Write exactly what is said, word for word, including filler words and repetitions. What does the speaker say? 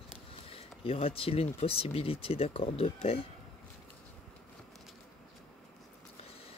Y aura-t-il une possibilité d'accord de paix?